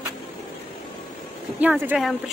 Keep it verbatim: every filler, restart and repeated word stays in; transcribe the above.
यहाँ से जो है हम।